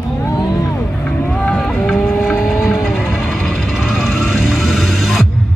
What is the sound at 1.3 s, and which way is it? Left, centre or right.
Music, centre.